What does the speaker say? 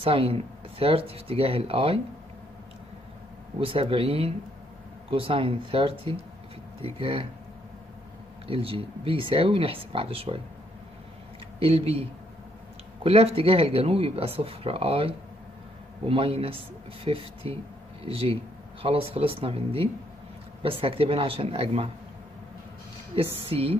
Sine 30 في اتجاه ال i، و70 cosine 30 في اتجاه ال j، بيساوي، ونحسب بعد شوية. ال B كلها في اتجاه الجنوب، يبقى 0 i و minus 50 j. خلاص خلصنا من دي، بس هكتب هنا عشان أجمع. ال C.